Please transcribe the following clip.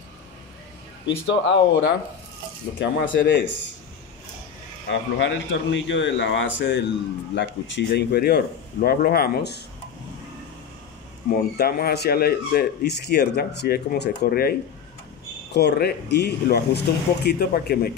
Listo, ahora lo que vamos a hacer es aflojar el tornillo de la base de la cuchilla inferior. Lo aflojamos, montamos hacia la izquierda, ¿sí ve cómo se corre ahí? Corre y lo ajusto un poquito para que me